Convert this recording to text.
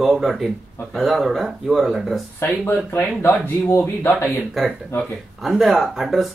.gov.in அதுதான் அதோட URL address. cybercrime.gov.in. Correct. Okay. அந்த அட்ரஸ்.